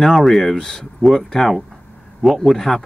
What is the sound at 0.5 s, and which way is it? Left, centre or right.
Speech, centre.